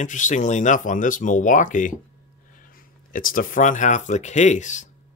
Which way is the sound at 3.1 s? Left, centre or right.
Left.